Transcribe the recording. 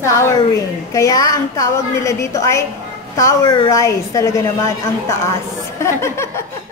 Towering. Kaya ang tawag nila dito ay Tower Rice. Talaga naman, ang taas.